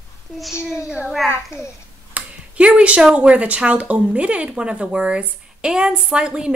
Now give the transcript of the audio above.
This is a raccoon. Here we show where the child omitted one of the words and slightly